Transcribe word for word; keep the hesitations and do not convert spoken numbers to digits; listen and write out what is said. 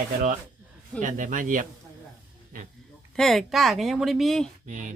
ตลอดยันแต่มาเหยียบ แท้กล้าก็ยังบ่ได้มี แม่น.